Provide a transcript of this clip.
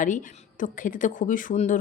তো খেতে তো খুবই সুন্দর।